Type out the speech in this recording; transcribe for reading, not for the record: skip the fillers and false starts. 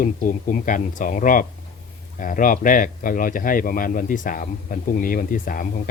ภูมิคุ้มกัน 2 รอบ รอบแรกก็เราจะให้ประมาณวันที่ 3 วันพรุ่งนี้วันที่ 3 ของ